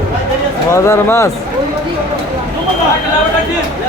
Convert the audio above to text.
মজার মাছ।